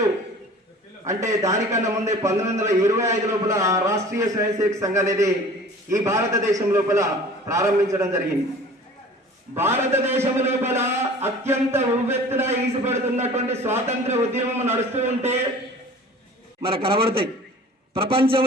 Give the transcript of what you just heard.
అంటే దానికన్నా ముందే 1925 లోపల రాష్ట్రీయ స్వయం సేవక్ సంఘ్ అనేది ఈ భారతదేశం లోపల ప్రారంభించడం జరిగింది. భారతదేశం లోపల అత్యంత ఉవ్వెత్తున ఈసిపడుతున్నటువంటి స్వాతంత్ర ఉద్యమం నడుస్తూ ఉంటే మనకు కనబడతాయి. ప్రపంచం.